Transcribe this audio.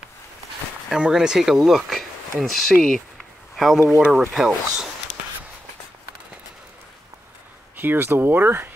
And we're going to take a look and see how the water repels. Here's the water.